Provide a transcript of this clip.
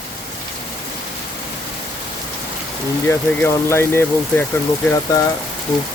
India থেকে অনলাইনে বলতে একটা লোকের হাতা খুব।